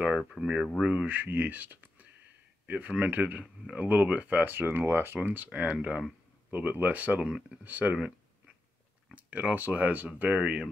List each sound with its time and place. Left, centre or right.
0.4 s speech: centre
9.1 s speech: right